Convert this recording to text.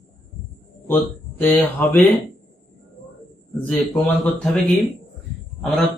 করতে হবে যে প্রমাণ করতে হবে কি, আমরা।